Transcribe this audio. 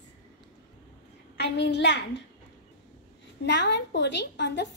I mean land. Now I'm putting on the